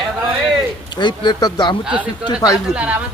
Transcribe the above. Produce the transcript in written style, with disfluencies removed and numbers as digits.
এই প্লেটটার দাম হচ্ছে 65 রুপি।